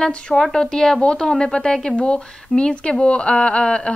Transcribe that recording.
Length short होती है वो तो हमें पता है कि वो मीन्स के वो।